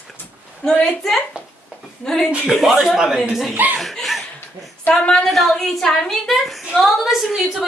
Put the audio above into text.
Nurettin? Nurettin. Konuşma benimle sen ya. Sen benimle dalga geçer miydin? Ne oldu da şimdi YouTube'a